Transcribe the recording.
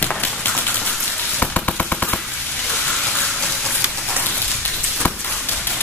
(no speech)